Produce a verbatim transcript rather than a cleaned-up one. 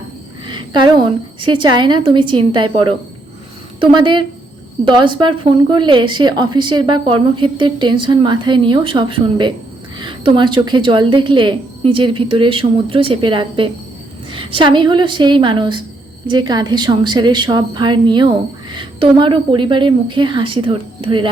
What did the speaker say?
কারণ সে চায় না তুমি চিন্তায় পড়ো। তোমাদের দশবার ফোন করলে সে অফিসের বা কর্মক্ষেত্রের টেনশন মাথায় নিয়েও সব শুনবে। তোমার চোখে জল দেখলে নিজের ভিতরে সমুদ্র চেপে রাখবে। স্বামী হলো সেই মানুষ যে কাঁধে সংসারের সব ভার নিয়েও তোমারও পরিবারের মুখে হাসি ধরে।